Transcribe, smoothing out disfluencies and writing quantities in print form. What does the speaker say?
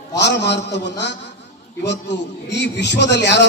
ಪಾರಮಾರ್ಥವನ್ನ ಇವತ್ತು ಇಡೀ ವಿಶ್ವದಲ್ಲಿ ಯಾರು.